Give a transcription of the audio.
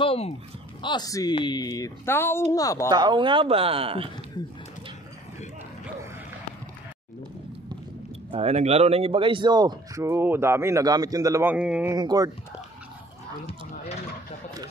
Tom Asi, tao nga ba? Tao nga ba? Ay, naglaro na yung iba guys, oh. So, dami, nagamit yung dalawang court. Walang pangayan. Dapat may